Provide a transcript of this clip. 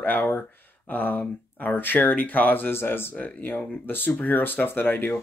our charity causes, as you know, the superhero stuff that I do.